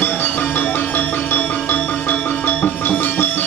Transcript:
(no speech)